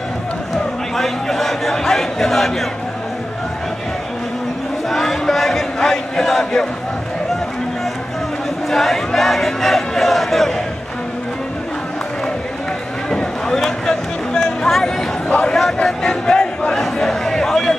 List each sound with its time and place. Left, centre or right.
0.9 s a man's voice: centre
4.8 s chant: centre
8.6 s crowd: centre
13.6 s a sound: centre
15.4 s a man's voice: centre
16.0 s crowd: centre
16.8 s a sound: centre